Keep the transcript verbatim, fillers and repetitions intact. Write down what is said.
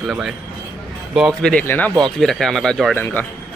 लो भाई, बॉक्स भी देख लेना, बॉक्स भी रखा है हमारे पास जॉर्डन का।